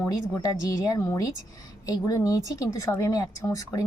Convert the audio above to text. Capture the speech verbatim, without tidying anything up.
মরিচ, গোটা জিরে আর মরিচ এইগুলো নিয়েছি, কিন্তু সবই আমি এক চামচ করে।